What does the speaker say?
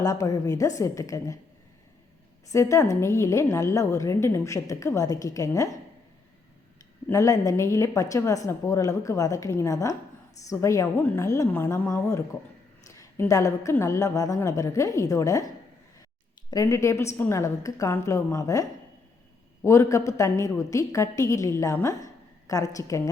பலாப்பழ விழுதை சேர்த்துக்கங்க. சேர்த்து அந்த நெய்யிலே நல்லா ஒரு 2 நிமிஷத்துக்கு வதக்கிக்கங்க. நல்லா இந்த நெய்யிலே பச்சை வாசனை போகிற அளவுக்கு வதக்குனிங்கன்னா தான் சுவையாகவும் நல்ல மணமாகவும் இருக்கும். இந்த அளவுக்கு நல்லா வதங்கின பிறகு இதோட 2 டேபிள் ஸ்பூன் அளவுக்கு கார்ன்ஃப்ளவர் மாவை 1 கப்பு தண்ணீர் ஊற்றி கட்டிகள் இல்லாமல் கரைச்சிக்கங்க.